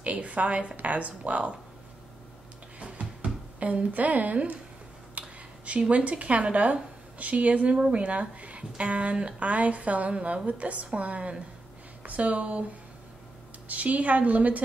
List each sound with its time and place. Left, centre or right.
0.0 s speech: right
2.8 s a sound: right
3.5 s speech: right
13.7 s speech: right